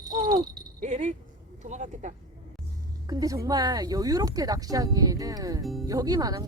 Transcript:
오! 에리 도망갔겠다. 근데 정말 여유롭게 낚시하기에는 여기만한.